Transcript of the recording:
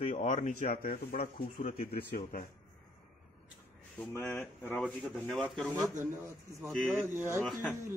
और नीचे आते हैं तो बड़ा खूबसूरत ये दृश्य होता है। तो मैं रावत जी का धन्यवाद करूंगा। धन्यवाद इस बात का ये है कि।